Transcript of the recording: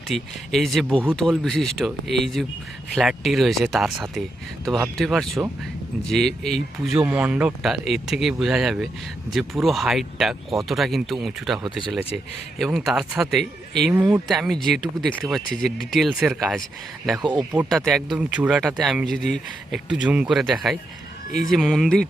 এই যে বহুতল বিশিষ্ট এই যে ফ্ল্যাটটি রয়েছে তার সাথে। তো ভাবতে পারছো যে এই পুজো মণ্ডপটা এর থেকেই বোঝা যাবে যে পুরো হাইটটা কতটা কিন্তু উঁচুটা হতে চলেছে। এবং তার সাথে এই মুহূর্তে আমি যেটুকু দেখতে পাচ্ছি যে ডিটেলসের কাজ, দেখো ওপরটাতে একদম চূড়াটাতে আমি যদি একটু জুম করে দেখাই, এই যে মন্দির।